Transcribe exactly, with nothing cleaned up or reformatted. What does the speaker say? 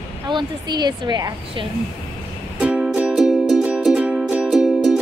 I want to see his reaction.